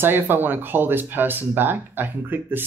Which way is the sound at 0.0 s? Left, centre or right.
Right.